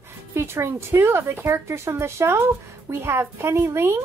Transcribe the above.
Featuring two of the characters from the show, we have Penny Ling.